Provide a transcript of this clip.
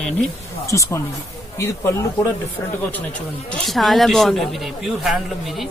చూసుకోండి. ఇది పళ్ళు కూడా డిఫరెంట్ గా వచ్చినాయి చూడండి. చాలా బాగుంది. ఇది ప్యూర్ హ్యాండ్లూమ్ ఇది.